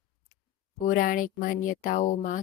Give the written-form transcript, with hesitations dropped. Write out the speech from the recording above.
પૌરાણિક માન્યતાઓમાં.